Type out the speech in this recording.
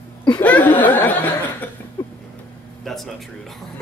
That's not true at all.